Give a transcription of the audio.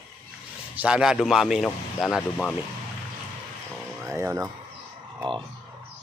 Sana dumami, no? Sana dumami. Oh, ayun, no? Oh.